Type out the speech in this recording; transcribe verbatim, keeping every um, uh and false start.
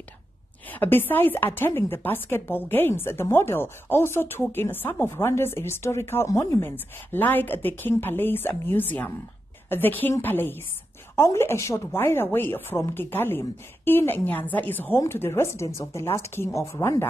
Besides attending the basketball games, the model also took in some of Rwanda's historical monuments like the King Palace Museum. The King Palace, only a short while away from Kigali in Nyanza, is home to the residence of the last king of Rwanda.